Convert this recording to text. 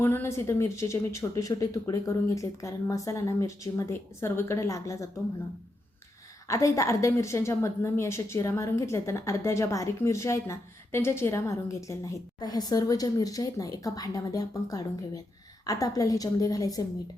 म्हणूनच इथं मिरचीचे मी छोटे छोटे तुकडे करून घेतलेत, कारण मसाला ना मिरचीमध्ये सर्वीकडे लागला जातो म्हणून. आता इथं अर्ध्या मिरच्यांच्या मधनं मी अशा चिरा मारून घेतल्यात आणि अर्ध्या ज्या बारीक मिरच्या आहेत ना त्यांच्या चिरा मारून घेतलेल्या नाहीत. आता ह्या सर्व ज्या मिरच्या आहेत ना एका भांड्यामध्ये आपण काढून घेऊयात. आता आपल्याला ह्याच्यामध्ये घालायचं मीठ.